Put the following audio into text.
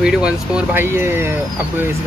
Video once more भाई, ये अब इस।